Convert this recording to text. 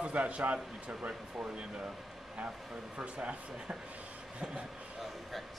Was that shot you took right before the end of half or the first half there? We practiced.